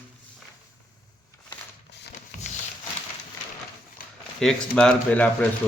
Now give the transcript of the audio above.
X bar પહેલાં આપણે.